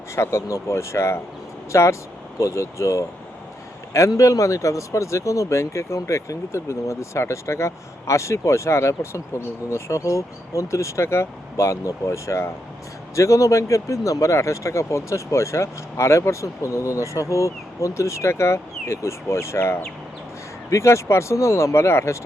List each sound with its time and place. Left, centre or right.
0.2 s speech: left
4.2 s speech: left